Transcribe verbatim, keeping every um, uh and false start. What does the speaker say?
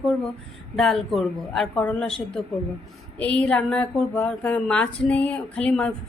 করব, ডাল করব আর করলা সেদ্ধ করব, এই রান্না করবো। আর মাছ নেই, খালি।